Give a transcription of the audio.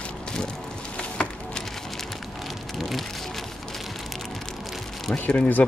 Да. Ну. Нахер они.